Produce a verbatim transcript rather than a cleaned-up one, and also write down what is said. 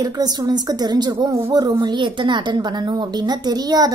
இருக்கிற ஸ்டூடெண்ட்ஸ்க்கு தெரிஞ்சிருக்கும் ஒவ்வொரு ரோமன்லையும் எத்தனை அட்டன் பண்ணணும் அப்படின்னு. தெரியாத.